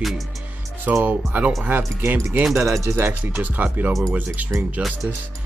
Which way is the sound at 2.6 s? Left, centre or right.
Right.